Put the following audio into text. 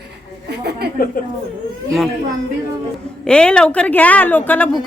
मग. ए, लवकर घ्या, लोकाला भूक.